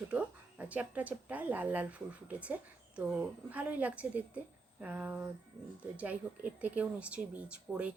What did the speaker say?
ছোটো চ্যাপটা চ্যাপটা লাল লাল ফুল ফুটেছে, তো ভালোই লাগছে দেখতে। তো যাই হোক, এর থেকেও নিশ্চয়ই বীজ পড়ে।